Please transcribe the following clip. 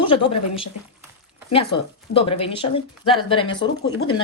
Дуже добре вимішати. М'ясо добре вимішали. Зараз беремо м'ясорубку і будемо.